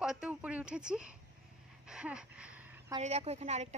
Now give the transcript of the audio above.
কত উপরে উঠেছি। আরে দেখো এখানে আরেকটা।